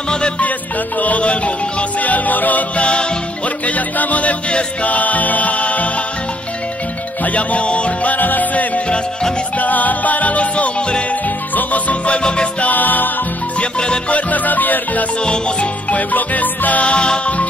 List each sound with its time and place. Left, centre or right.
0.9 s music: left
2.8 s music: left
7.2 s music: left
11.2 s music: left
12.2 s music: left
12.5 s music: left
13.6 s music: left
14.1 s music: left
15.2 s music: left
16.0 s music: left
16.9 s music: left